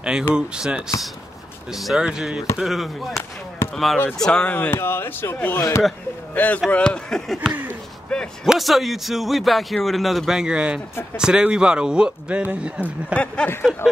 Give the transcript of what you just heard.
Ain't hooped since the surgery, you feel me? I'm out of retirement. Y'all? It's your boy, Ezra. What's up, YouTube? We back here with another banger, and today we about to whoop Ben and